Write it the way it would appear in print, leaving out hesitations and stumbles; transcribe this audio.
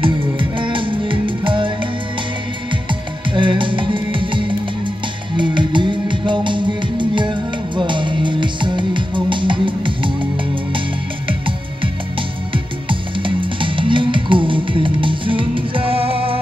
Đường em nhìn thấy em đi đi, người điên không biết nhớ và người say không biết buồn. Những cuộc tình dương gian.